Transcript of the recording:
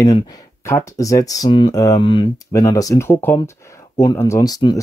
Cut setzen, wenn dann das Intro kommt. Und ansonsten